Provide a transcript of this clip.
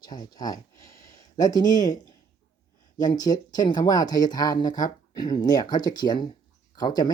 ใช่ใช่ และทีนี้ อย่างเช่นคำว่าไทยทานนะครับ เนี่ยเขาจะเขียนเขาจะไม่